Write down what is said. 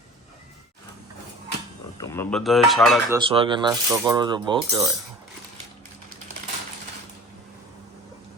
તમે બધા 10:30 વાગે નાસ્તો કરો છો, બહુ કહેવાય.